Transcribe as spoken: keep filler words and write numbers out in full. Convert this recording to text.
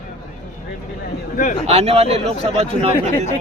आने वाले लोकसभा चुनाव में।